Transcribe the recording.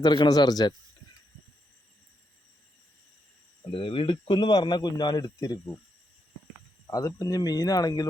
എടുക്കണ സർജൻ. എടുക്കുന്ന് പറഞ്ഞ കുഞ്ഞാൻ എടുത്തിരിക്കും. അതിപ്പോ ഇനി മീനാണെങ്കിലും.